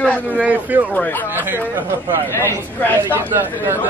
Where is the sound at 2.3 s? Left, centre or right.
Left.